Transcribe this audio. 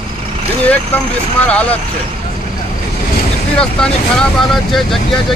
જેની એકદમ બિસ્માર હાલત છે. એટલી રસ્તાની ખરાબ હાલત છે, જગ્યા.